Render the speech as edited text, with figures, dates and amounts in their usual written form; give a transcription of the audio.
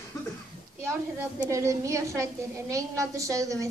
Fjárhirðarnir urðu mjög hræddir, en englarnir sögðu við.